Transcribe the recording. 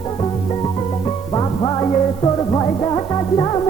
বাপ ভাইয়ে তোর ভয় দেখাস না।